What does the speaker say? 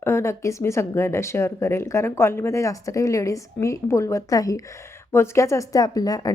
नक्कीच मी सगळ्यांना शेअर करेल, कारण कॉलनीमध्ये जास्त काही लेडीज मी बोलवत नाही, मोजक्याच असते आपल्या. आणि.